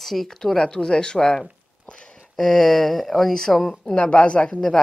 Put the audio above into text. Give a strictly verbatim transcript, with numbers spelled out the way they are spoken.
Która tu zeszła. E, oni są na bazach w Nevadzie.